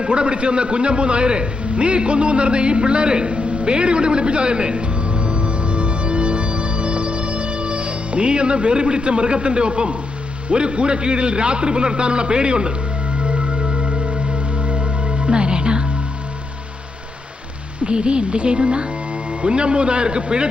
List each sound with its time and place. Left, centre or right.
0.0 s a man's voice: right
3.3 s music: right
10.5 s a man's voice: right
13.2 s music: right
17.7 s a man's voice: right